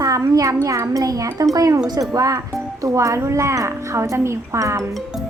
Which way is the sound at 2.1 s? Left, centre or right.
Right.